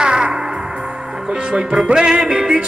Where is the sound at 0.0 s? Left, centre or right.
Right.